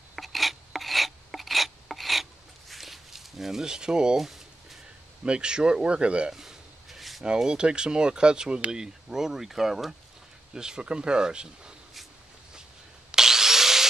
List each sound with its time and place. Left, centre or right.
0.1 s filing: centre
2.7 s walk: centre
4.2 s a sound: centre
5.2 s speech: centre
6.3 s a sound: centre
7.3 s speech: centre
13.1 s wood: centre